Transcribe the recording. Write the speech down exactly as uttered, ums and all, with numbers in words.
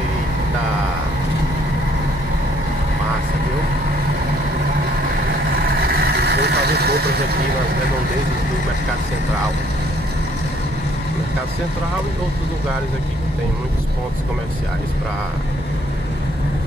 Eita! Massa, viu? Vou fazer compras aqui nas redondezas do Mercado Central. Mercado Central e outros lugares aqui que tem muitos pontos comerciais para.